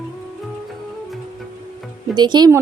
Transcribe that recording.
দেখেই মনে